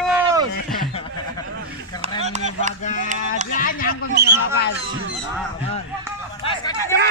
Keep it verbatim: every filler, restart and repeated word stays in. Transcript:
Keren nih Bagas. Ya nyangkut nih Bagas.